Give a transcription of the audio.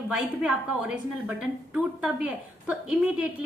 White भी आपका original button टूटता भी है तो इमीडिएटली।